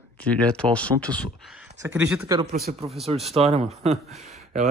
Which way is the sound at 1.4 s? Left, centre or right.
Centre.